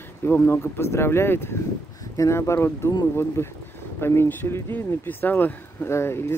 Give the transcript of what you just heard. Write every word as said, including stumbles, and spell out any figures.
Его много поздравляют. Я наоборот думаю, вот бы поменьше людей написала э, или.